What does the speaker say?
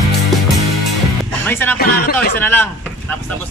May isa na panalo to, isa na lang. Tapos.